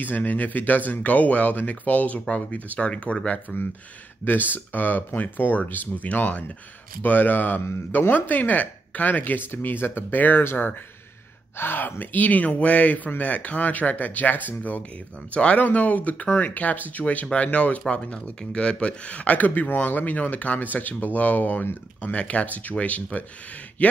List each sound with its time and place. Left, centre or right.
0.0 s speech: left